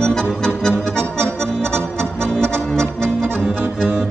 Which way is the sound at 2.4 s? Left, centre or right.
Centre.